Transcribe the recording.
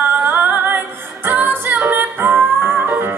Don't you me bad.